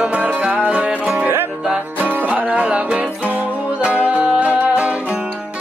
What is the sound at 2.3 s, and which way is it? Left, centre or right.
Music, right.